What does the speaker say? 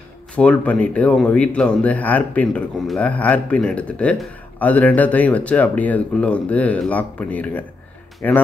Fold பண்ணிவிட்டு உங்கள் வீட்டில் வந்து ஹேர்பின் இருக்கும்ல, ஹேர்பின் எடுத்துகிட்டு அது ரெண்டத்தையும் வச்சு அப்படியே அதுக்குள்ளே வந்து லாக் பண்ணிடுங்க. ஏன்னா